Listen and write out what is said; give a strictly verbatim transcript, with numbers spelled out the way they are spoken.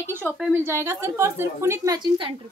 की शॉप पे मिल जाएगा, सिर्फ और सिर्फ पुनीत मैचिंग सेंटर।